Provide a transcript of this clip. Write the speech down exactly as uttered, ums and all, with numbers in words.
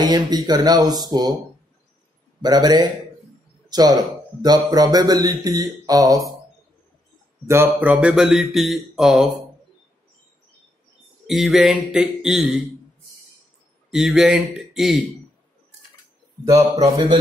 I M P करना उसको, बराबर है। चलो, the probability of the probability of event E event E the probability.